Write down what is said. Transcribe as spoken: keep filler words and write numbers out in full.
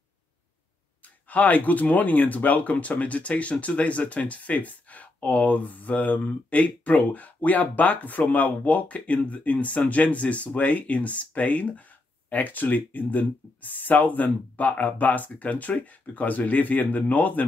Hi, good morning and welcome to meditation. Today is the twenty-fifth of um, April. We are back from our walk in, in Saint James's Way in Spain, actually in the southern ba- uh, Basque country, because we live here in the northern